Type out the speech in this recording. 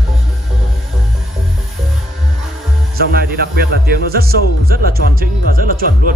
Dòng này thì đặc biệt là tiếng nó rất sâu, rất là tròn trĩnh và rất là chuẩn luôn.